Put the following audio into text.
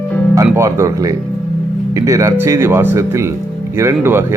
அன்பார்ந்தவர்களே, இன்றைய நற்செய்தி வாசகத்தில் இரண்டு வகை.